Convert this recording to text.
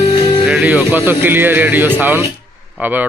Radio কত clear radio sound. আবার।